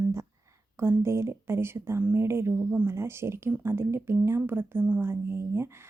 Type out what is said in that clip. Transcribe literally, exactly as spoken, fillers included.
കൊന്തയിൽ പരിശുദ്ധ അമ്മയുടെ രൂപമല്ല, ശരിക്കും അതിന്റെ പിന്നാമ്പുറത്തെന്ന് പറഞ്ഞു കഴിഞ്ഞാൽ.